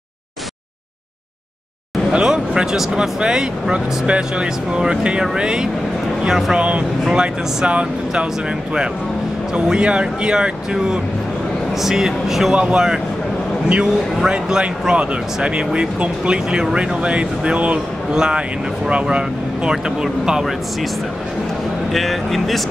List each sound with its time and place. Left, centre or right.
2.1 s speech: centre
7.1 s speech: right
9.5 s speech: centre
12.5 s speech: right
21.9 s speech: centre